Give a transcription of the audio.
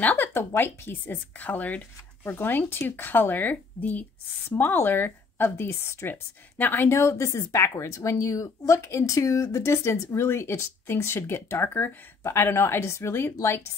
Now that the white piece is colored, we're going to color the smaller of these strips. Now I know this is backwards. When you look into the distance, really things should get darker, but I don't know, I just really liked